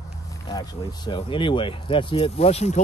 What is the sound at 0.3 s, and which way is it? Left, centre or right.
Speech, centre.